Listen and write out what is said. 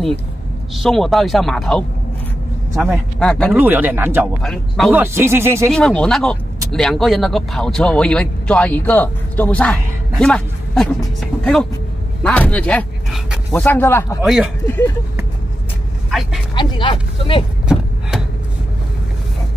你送我到一下码头。三妹，啊，那个路有点难走啊。反正不过行，因为我那个两个人那个跑车，我以为抓一个坐不上，行吧？哎，开工，拿你的钱，我上车了。哎呀，哎，赶紧啊，兄弟。